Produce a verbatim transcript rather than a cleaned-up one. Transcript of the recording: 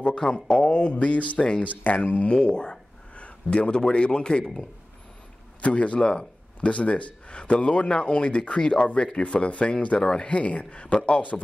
Overcome all these things and more. Dealing with the word able and capable through his love. Listen to this. The Lord not only decreed our victory for the things that are at hand, but also for